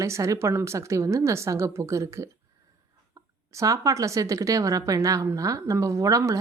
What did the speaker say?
சரி பண்ணும் சக்தி வந்து இந்த சங்குப்பூக்கு இருக்குது. சாப்பாட்டில் சேர்த்துக்கிட்டே வரப்போ என்ன ஆகும்னா, நம்ம உடம்புல.